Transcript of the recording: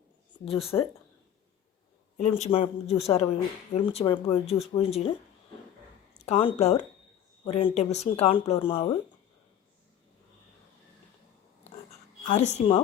Juice, எலுமிச்சை பழம் juice, அரை எலுமிச்சை பழம் ஜூஸ் புழிஞ்சிக்கின்னு, கார்ன்ஃப்ளவர் ஒரு 2 table spoon cornflour மாவு, அரிசி மாவு.